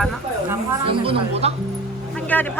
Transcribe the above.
연분홍보다? 한결이.